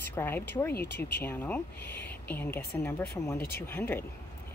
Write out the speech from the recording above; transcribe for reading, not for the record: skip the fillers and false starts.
Subscribe to our YouTube channel and guess a number from 1 to 200.